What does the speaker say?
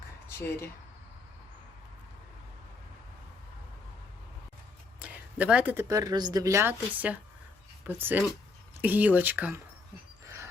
Чері. Давайте тепер роздивлятися по цим гілочкам.